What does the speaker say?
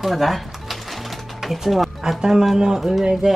こうだ。いつも頭の上で。